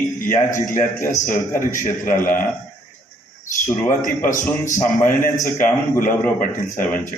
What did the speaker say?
या जिल्ह्यातल्या सहकारी क्षेत्राला सुरुवातीपासून सांभाळण्याचं काम गुलाबराव पाटील साहेबांच्या.